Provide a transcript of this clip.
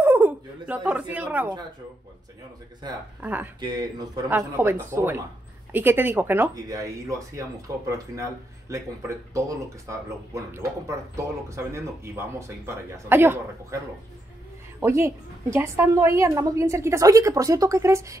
Yo le Lo torcí el rabo. Muchacho, o el señor, no sé qué sea, que nos fuéramos a una plataforma. ¿Y qué te dijo? ¿Que no? Y de ahí lo hacíamos todo, pero al final le compré todo lo que está, bueno, le voy a comprar todo lo que está vendiendo y vamos a ir para allá, a Santiago, a recogerlo. Oye, ya estando ahí andamos bien cerquitas. Oye, que por cierto, ¿qué crees?